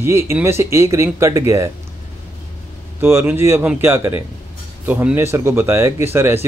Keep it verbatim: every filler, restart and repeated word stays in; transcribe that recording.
ये इनमें से एक रिंग कट गया है, तो अरुण जी अब हम क्या करें? तो हमने सर को बताया कि सर ऐसी।